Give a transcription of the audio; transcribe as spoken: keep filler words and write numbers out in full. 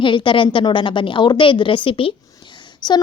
ಹೇಳ್ತಾರೆ ಅಂತ ನೋಡೋಣ ಬನ್ನಿ. ಅವ್ರದ್ದೇ ಇದು ರೆಸಿಪಿ. ಸೊ.